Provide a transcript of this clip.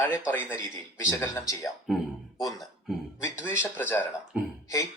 താഴെ പറയുന്ന രീതിയിൽ വിശകലനം ചെയ്യാം. 1. വിദ്വേഷ പ്രചാരണം, ഹെയ്റ്റ്.